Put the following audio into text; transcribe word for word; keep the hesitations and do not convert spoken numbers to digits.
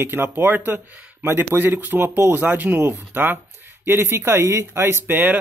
Aqui na porta, mas depois ele costuma pousar de novo, tá? E ele fica aí à espera.